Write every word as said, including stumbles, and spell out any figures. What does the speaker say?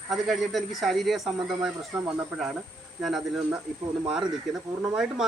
അത് കഴിഞ്ഞിട്ട് എനിക്ക് ശാരീരിക സംബന്ധമായ പ്രശ്നം വന്നപ്പോഴാണ് ഞാൻ അതിൽ നിന്ന് ഇപ്പോൾ ഒന്ന് മാറി നിൽക്കുന്നത്. പൂർണ്ണമായിട്ട്.